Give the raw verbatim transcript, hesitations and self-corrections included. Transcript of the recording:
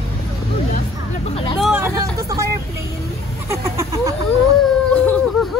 No, ano, gusto ko airplane.